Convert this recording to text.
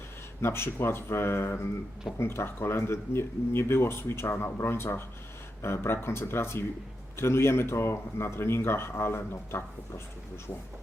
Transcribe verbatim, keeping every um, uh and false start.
Na przykład w, po punktach Kolendy nie, nie było switcha na obrońcach, e, brak koncentracji. Trenujemy to na treningach, ale no tak po prostu wyszło.